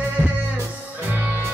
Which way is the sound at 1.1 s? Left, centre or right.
Right.